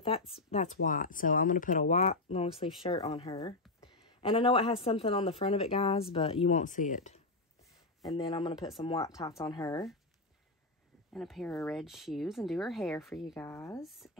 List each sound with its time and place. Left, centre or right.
0.5 s speech: centre
11.1 s speech: centre